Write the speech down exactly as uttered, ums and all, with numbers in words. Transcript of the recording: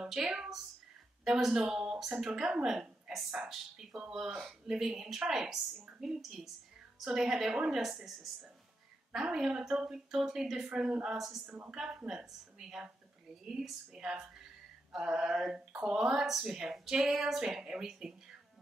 Jails. There was no central government as such. People were living in tribes, in communities. So they had their own justice system. Now we have a totally, totally different uh, system of governance. We have the police, we have uh, courts, we have jails, we have everything.